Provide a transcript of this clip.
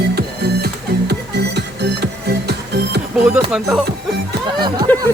Budos man to.